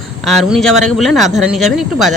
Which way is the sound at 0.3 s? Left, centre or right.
Centre.